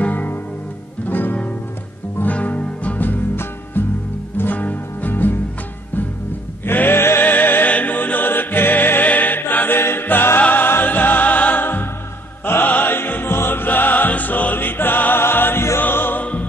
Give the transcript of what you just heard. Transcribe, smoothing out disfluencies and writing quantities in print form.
En una horqueta del Tala hay un morral solitario.